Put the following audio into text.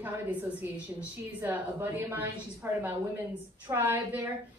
Comedy Association. She's a buddy of mine. She's part of my women's tribe there.